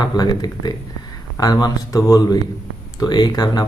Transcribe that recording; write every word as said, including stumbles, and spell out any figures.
লাগে দেখতে, আর মানুষ তো বলবেই। তো এই কারণে।